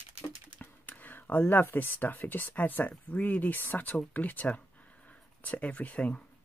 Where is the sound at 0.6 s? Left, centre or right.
Left.